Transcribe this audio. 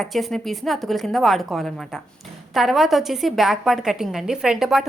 Cut చేసిన పీస్ని అతుకుల కింద వాడుకోవాలన్నమాట. తర్వాత వచ్చేసి back part cutting అండి. Front part.